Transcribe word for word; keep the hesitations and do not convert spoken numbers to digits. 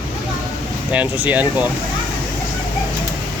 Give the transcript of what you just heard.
Ayan, susian ko.